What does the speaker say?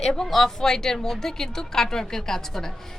এবং অফ হোয়াইটের মধ্যে কিন্তু কাটওয়ার্কের কাজ করা।